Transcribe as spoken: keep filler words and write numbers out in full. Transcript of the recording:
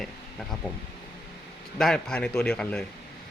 นะครับผม ได้ภายในตัวเดียวกันเลย